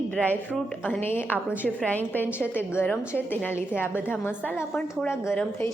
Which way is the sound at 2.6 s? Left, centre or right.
Left.